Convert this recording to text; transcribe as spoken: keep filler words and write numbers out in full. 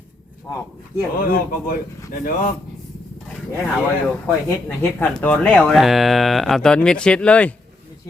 ออกเกี้ยง โอ้ยก็บ่เดี๋ยวเดี๋ยว เดี๋ยวหาว่าอยู่ค่อยเฮ็ดนะเฮ็ดขั้นตอนแล้ว เอ่ นะ อเอาตอนมิดชิดเลย